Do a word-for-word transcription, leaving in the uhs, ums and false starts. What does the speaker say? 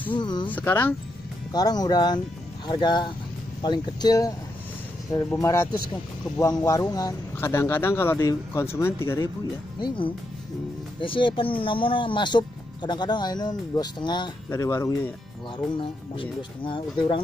Hmm. Sekarang? Sekarang udah harga paling kecil seribu lima ratus ke, ke buang warungan. Kadang-kadang kalau di konsumen tiga ribu ya. Hmm. Hmm. Ya sih pen nomor masuk kadang-kadang ini dua setengah. Dari warungnya ya. Warungnya masuk Iya. dua setengah. Udah orang.